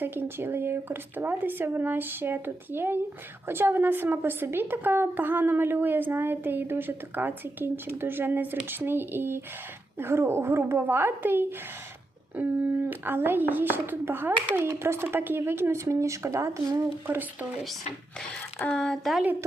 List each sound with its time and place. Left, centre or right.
0.0 s a woman's voice: right
12.8 s a woman's voice: right
18.6 s speech: centre